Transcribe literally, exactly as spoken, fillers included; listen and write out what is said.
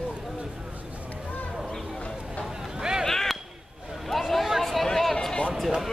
It's bunted up.